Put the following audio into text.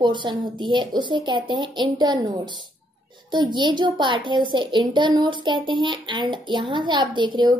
Portion होती है उसे कहते हैं इंटरनोड्स। तो ये जो पार्ट है उसे इंटरनोड्स कहते हैं। एंड यहाँ से आप देख रहे हो।